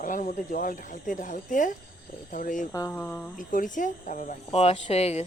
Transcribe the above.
গলার মধ্যে জল ঢালতে ঢালতে তারপরে ই করেছে, তারপর ওয়াশ হয়ে গেছে।